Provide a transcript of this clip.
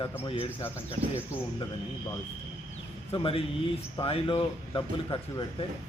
7% కంటే ఎక్కువ ఉండదని భావిస్తున్నాం. సో మరి ఈ స్థాయిలో డబ్బులు ఖర్చు పెడితే